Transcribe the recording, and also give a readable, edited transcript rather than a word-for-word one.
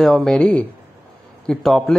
और मेरी कि टॉपलेस।